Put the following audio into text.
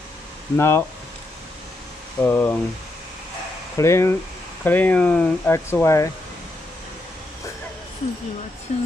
Now, clean XY. 刺激了，亲。